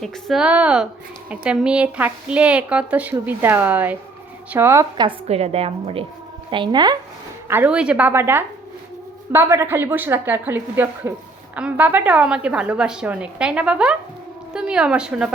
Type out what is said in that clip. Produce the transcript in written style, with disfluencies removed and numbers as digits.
দেখছো, একটা মেয়ে থাকলে কত সুবিধা হয়, সব কাজ করে দেয় আম্মুরে, তাই না? আর ওই যে বাবাটা, বাবাটা খালি বসে থাকে আর খালি দেখে। আমার বাবাটাও আমাকে ভালোবাসে অনেক, তাই না বাবা? তুমিও আমার সোনা।